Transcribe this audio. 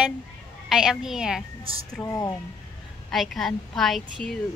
I am here. Strong. I can fight you.